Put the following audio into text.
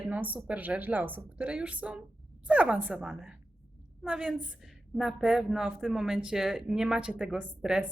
Jedną super rzecz dla osób, które już są zaawansowane. No więc na pewno w tym momencie nie macie tego stresu.